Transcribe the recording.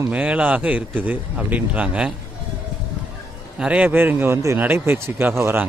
மேலாக இருக்குது அப்படின்றாங்க. நிறைய பேர் இங்கே வந்து நடைப்பயிற்சிக்காக வராங்க.